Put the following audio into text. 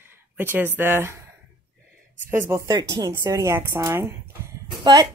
which is the supposable 13th zodiac sign. But